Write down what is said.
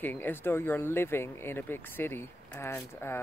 As though you're living in a big city, and